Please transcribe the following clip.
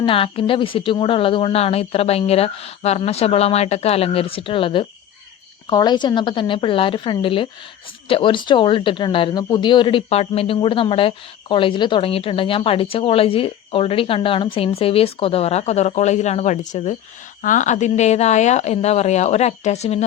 നാക്കിന്റെ വിസിറ്റും കൂടെ ഉള്ളത് കൊണ്ടാണ് ഇത്ര ഭയങ്കര വർണ്ണശബളമായിട്ടൊക്കെ അലങ്കരിച്ചിട്ടുള്ളത്. കോളേജ് ചെന്നപ്പോൾ തന്നെ പിള്ളേർ ഫ്രണ്ടിൽ ഒരു സ്റ്റോൾ ഇട്ടിട്ടുണ്ടായിരുന്നു. പുതിയൊരു ഡിപ്പാർട്ട്മെൻറ്റും കൂടി നമ്മുടെ കോളേജിൽ തുടങ്ങിയിട്ടുണ്ട്. ഞാൻ പഠിച്ച കോളേജ് ഓൾറെഡി കണ്ടു കാണും, സെയിൻറ്റ് സേവിയേഴ്സ് കൊതവറ കോളേജിലാണ് പഠിച്ചത്. അതിന്റേതായ എന്താ പറയുക ഒരു അറ്റാച്ച്മെൻറ്റ്.